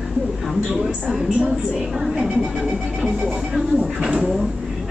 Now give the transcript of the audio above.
为防止2019冠状病毒通过飞沫传播。